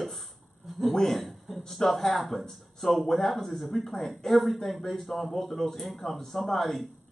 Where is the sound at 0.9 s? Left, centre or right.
Centre.